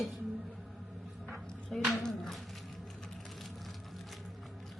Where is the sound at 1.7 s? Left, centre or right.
Centre.